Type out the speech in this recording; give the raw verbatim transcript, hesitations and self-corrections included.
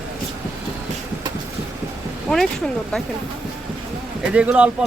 অনেক সুন্দর দেখেন। এই যেগুলো অল্প।